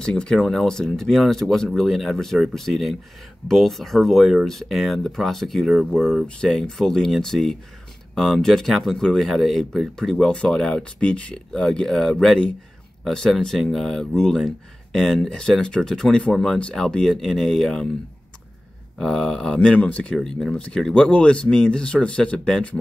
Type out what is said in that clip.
Of Caroline Ellison. And to be honest, it wasn't really an adversary proceeding. Both her lawyers and the prosecutor were saying full leniency. Judge Kaplan clearly had a pretty well thought out speech ready, sentencing ruling, and sentenced her to 24 months, albeit in a minimum security. Minimum security. What will this mean? This is sort of sets a benchmark.